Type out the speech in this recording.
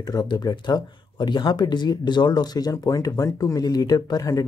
Of the blood था और यहाँ पे dissolved oxygen 0.12 millilitre पर 100।